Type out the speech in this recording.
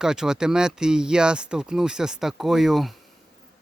Качувати мед, і я столкнувся з такою.